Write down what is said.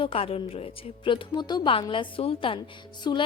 কারণ রয়েছে। প্রথমত, বাংলার সুলতান।